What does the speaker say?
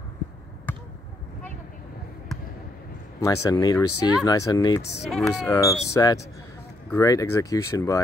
Nice and neat receive, nice and neat set. Great execution by